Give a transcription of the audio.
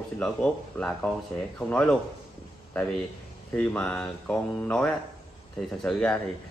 Xin lỗi cô Út là con sẽ không nói luôn. Tại vì khi mà con nói á, thì thật sự ra thì.